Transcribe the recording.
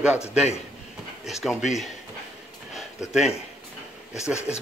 About today, it's gonna be the thing. It's